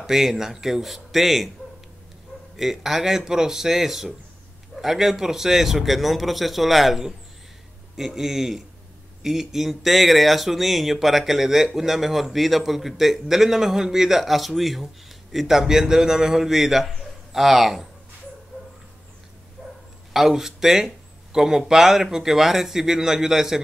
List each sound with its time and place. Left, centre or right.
0.0 s speech: centre
2.5 s speech: centre
19.6 s bow-wow: centre
20.1 s speech: centre